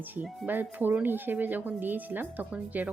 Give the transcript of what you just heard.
বা ফোড়ন হিসেবে যখন দিয়েছিলাম তখন যেরকম।